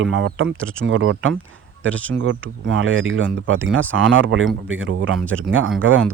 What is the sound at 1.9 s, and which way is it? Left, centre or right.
Speech, centre.